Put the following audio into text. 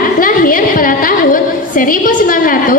Lahir pada tahun 1900.